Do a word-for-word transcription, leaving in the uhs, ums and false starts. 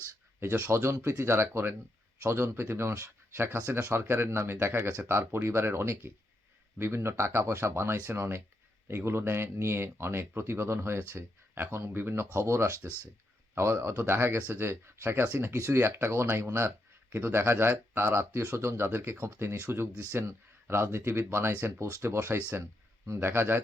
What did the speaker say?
এই যে স্বজনপ্রীতি যারা করেন, স্বজনপ্রীতি যেমন শেখ হাসিনা সরকারের নামে দেখা গেছে তার পরিবারের অনেকেই বিভিন্ন টাকা পয়সা বানাইছেন অনেক, এগুলো নিয়ে অনেক প্রতিবেদন হয়েছে, এখন বিভিন্ন খবর আসতেছে। অত দেখা গেছে যে শেখ হাসিনা কিছুই এক টাকাও নাই ওনার, কিন্তু দেখা যায় তার আত্মীয় স্বজন যাদেরকে খুব তিনি সুযোগ দিচ্ছেন, রাজনীতিবিদ বানাইছেন, পোস্টে বসাইছেন, দেখা যায়।